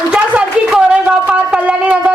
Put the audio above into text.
आमच्यासारखी Koregaon park, Kalyani Nagar.